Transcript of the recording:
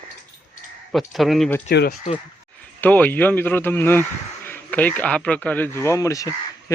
પથ્થરોની વચ્ચે રસ્તો. તો અહીંયા મિત્રો, તમને કંઈક આ પ્રકારે જોવા મળશે.